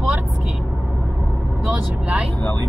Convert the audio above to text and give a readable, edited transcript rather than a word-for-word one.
Sportski doživljaj.